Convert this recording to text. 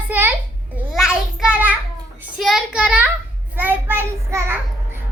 असेल लाईक करा, शेअर करा, सबस्क्राईब करा.